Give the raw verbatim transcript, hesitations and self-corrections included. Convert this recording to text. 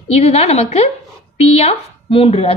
இதுதான் நமக்கு P of மூன்று.